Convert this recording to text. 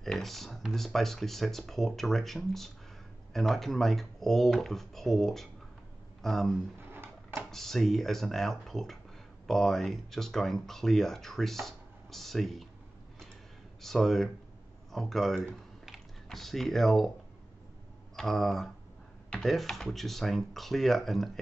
S, and this basically sets port directions, and I can make all of port C as an output by just going clear tris C. So I'll go CLRF, which is saying clear an